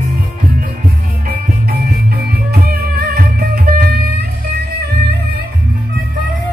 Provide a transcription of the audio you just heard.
(no speech)